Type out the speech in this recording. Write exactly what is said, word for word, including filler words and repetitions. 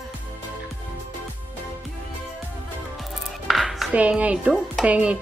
തേങ്ങ ഇട്ടു. തേങ്ങ ഇട്ട്.